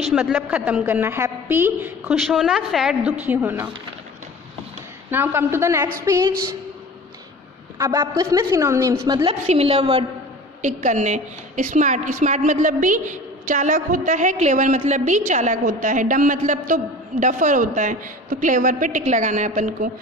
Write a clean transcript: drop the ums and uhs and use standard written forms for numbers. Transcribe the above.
मतलब ख़त्म करना, हैप्पी खुश होना, सैड दुखी होना। Now come to the next page. अब आपको इसमें सिनोनिम्स मतलब सिमिलर वर्ड टिक करने। स्मार्ट, स्मार्ट मतलब भी चालाक होता है, क्लेवर मतलब भी चालाक होता है, डम मतलब तो डफर होता है, तो क्लेवर पे टिक लगाना है अपन को।